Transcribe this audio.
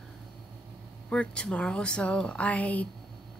Work tomorrow, so I